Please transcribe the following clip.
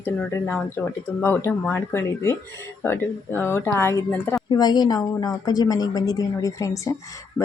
ನೋಡ್ರಿ, ನಾವಂತೂ ಹೊಟ್ಟೆ ತುಂಬ ಊಟ ಮಾಡ್ಕೊಂಡಿದ್ವಿ. ಊಟ ಆಗಿದ ನಂತರ ಇವಾಗ ನಾವು ನಮ್ಮ ಅಪ್ಪಾಜಿ ಮನೆಗೆ ಬಂದಿದ್ವಿ ನೋಡಿ ಫ್ರೆಂಡ್ಸ್.